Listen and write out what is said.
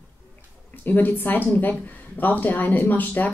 Über die Zeit hinweg brauchte er eine immer stärker